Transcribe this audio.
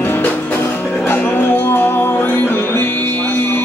I don't want you to leave.